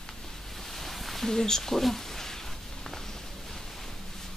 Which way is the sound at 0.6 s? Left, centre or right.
Centre.